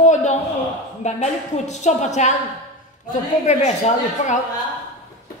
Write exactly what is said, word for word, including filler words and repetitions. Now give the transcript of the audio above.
Oh non, ben, ben écoute, ils sont pas sales. Ils sont pas bébé sales, c'est pas grave.